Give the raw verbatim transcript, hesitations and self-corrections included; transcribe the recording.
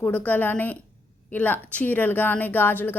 కుడుకలని, ఇలా చీరలు కానీ గాజులు.